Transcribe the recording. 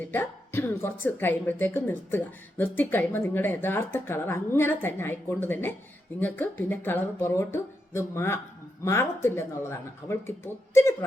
കുറച്ച് കഴിയുമ്പോഴത്തേക്ക് നിർത്തുക. നിർത്തിക്കഴിയുമ്പോൾ നിങ്ങളുടെ യഥാർത്ഥ കളർ അങ്ങനെ തന്നെ ആയിക്കൊണ്ട് തന്നെ നിങ്ങൾക്ക് പിന്നെ കളർ പുറകോട്ട് ഇത് മാറത്തില്ലെന്നുള്ളതാണ്. അവൾക്കിപ്പോൾ ഒത്തിരി.